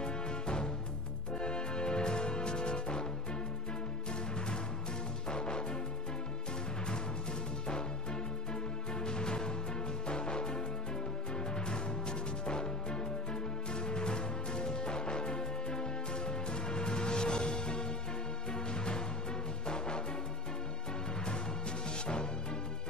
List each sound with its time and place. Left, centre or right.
0.0 s music: left
5.3 s music: left
8.9 s music: left
21.9 s music: left